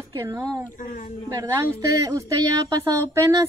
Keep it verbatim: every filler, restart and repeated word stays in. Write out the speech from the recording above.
Que no, Ah, no, ¿verdad? Usted, usted ya ha pasado pena.